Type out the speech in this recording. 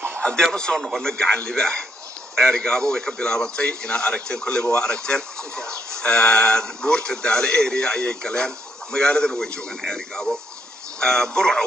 Haddii aan usoo noqono Gacan Libaax, Ceerigaabo way ka bilaabantay. Inaa aragteen kolleyba waa aragteen. Buurta Daale area ayay galeen, magaaladana way joogaan Ceerigaabo. Burco.